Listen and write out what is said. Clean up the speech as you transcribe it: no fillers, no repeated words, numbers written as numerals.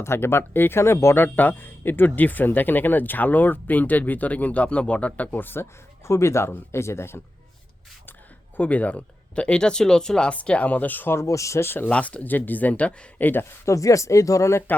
থাকে, বাট এইখানে বর্ডারটা একটু ডিফারেন্ট। দেখেন এখানে ঝালর প্রিন্টের ভিতরে কিন্তু আপনার বর্ডারটা করছে, খুবই দারুণ। এই যে দেখেন, খুবই দারুণ। তো এটা ছিল আজকে আমাদের সর্বশেষ লাস্ট যে ডিজাইনটা এইটা। তো ভিউয়ার্স, এই ধরনের।